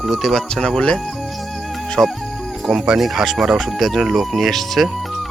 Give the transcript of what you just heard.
কুড়োতে পারছে না বলে সব কোম্পানি ঘাস মারা ওষুধ দেওয়ার জন্য লোক নিয়ে এসছে।